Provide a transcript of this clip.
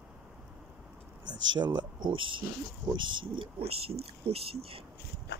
Начало осени, осени, осени, осени.